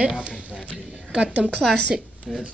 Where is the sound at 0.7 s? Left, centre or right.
Right.